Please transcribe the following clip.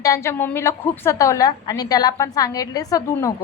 त्यांच्या मम्मीला खूप सतवलं आणि त्याला पण सांगितले सतवू नको.